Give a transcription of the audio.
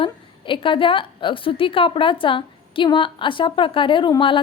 एखाद्या सुती कापडाचा किंवा अशा प्रकारे रुमाला.